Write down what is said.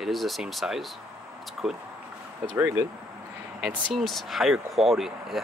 It is the same size. It's good. That's very good. And it seems higher quality. It